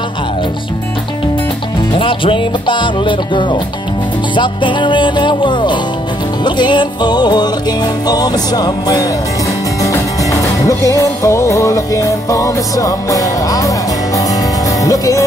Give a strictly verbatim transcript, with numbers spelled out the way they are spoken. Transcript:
Eyes. And I dream about a little girl she's out there in that world, looking for, looking for me somewhere. Looking for, looking for me somewhere. All right. Looking.